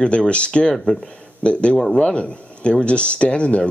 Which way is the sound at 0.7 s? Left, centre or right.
Centre.